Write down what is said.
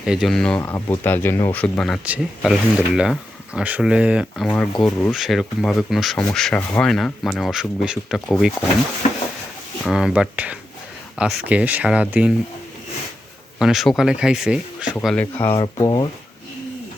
এই জন্য আব্বু তার জন্য ওষুধ বানাচ্ছে। আলহামদুলিল্লাহ, আসলে আমার গরুর সেরকমভাবে কোনো সমস্যা হয় না, মানে অসুখ বিসুখটা খুবই কম। বাট আজকে সারাদিন মানে সকালে খাইছে, সকালে খাওয়ার পর।